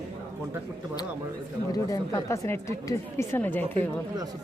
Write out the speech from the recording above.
Contact করতে পারো আমার ভিডিওটা আমি পারতাছি না, একটু একটু পিছনে যাইতে হইব। তুমি আসো।